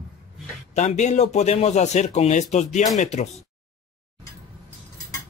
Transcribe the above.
También lo podemos hacer con estos diámetros.